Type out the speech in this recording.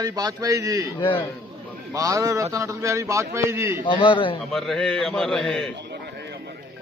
वाजपेयी जी, भारत रत्न अटल बिहारी वाजपेयी जी अमर रहे, अमर रहे, अमर रहे।